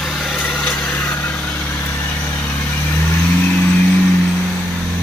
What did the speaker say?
(no speech)